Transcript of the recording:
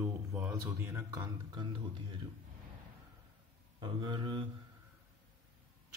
जो वाल्स होती है ना, कंध कंध होती है जो, अगर।